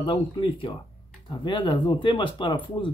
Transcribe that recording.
Dá um clique, ó. Tá vendo? Elas não tem mais parafuso.